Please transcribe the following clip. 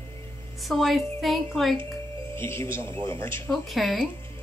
So I think like... He was on the Royal Merchant. Okay.